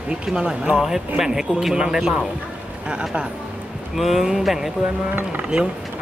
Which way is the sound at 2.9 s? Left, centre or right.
Right.